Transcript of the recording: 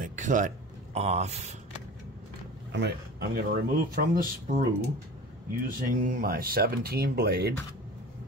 Cut off. I'm going to remove from the sprue using my 17 blade.